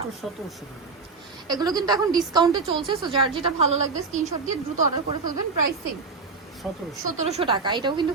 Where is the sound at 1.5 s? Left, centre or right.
Centre.